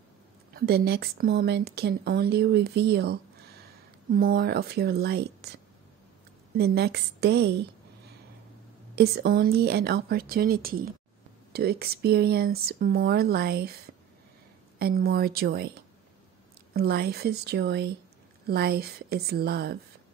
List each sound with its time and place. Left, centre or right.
0.6 s speech: right
6.5 s speech: right
8.9 s speech: right
14.8 s speech: right
16.7 s speech: right